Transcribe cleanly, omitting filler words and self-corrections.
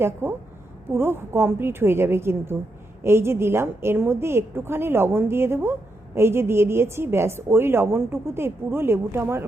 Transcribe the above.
দেখো পুরো কমপ্লিট হয়ে যাবে কিন্তু। এই যে দিলাম, এর মধ্যে একটুখানি লবণ দিয়ে দেবো। এই যে দিয়ে দিয়েছি, ব্যাস ওই লবণটুকুতে পুরো লেবুটা আমার।